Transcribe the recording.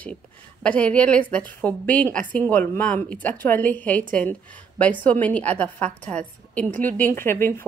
But I realized that for being a single mom, it's actually heightened by so many other factors, including craving for